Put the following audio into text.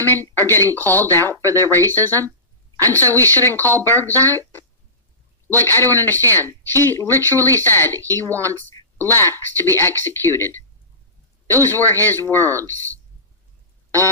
Are getting called out for their racism, and so we shouldn't call Bergs out? Like, I don't understand. He literally said he wants blacks to be executed. Those were his words.